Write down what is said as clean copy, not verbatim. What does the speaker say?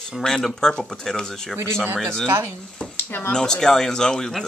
Some random purple potatoes this year for some reason. Yeah, no scallions, though.